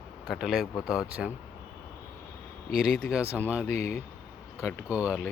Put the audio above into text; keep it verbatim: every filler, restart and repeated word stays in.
కట్టలేకపోతా వచ్చాం. ఈ రీతిగా సమాధి కట్టుకోవాలి.